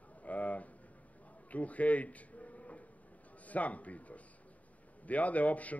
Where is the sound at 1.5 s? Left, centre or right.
Left.